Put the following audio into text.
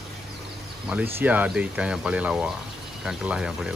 Malaysia ada ikan yang paling lawa. Ikan kelah yang paling